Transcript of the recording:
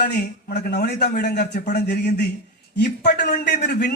అని మనకు నవనీత మేడం గారు చెప్పడం జరిగింది. ఇప్పటి నుండి మీరు.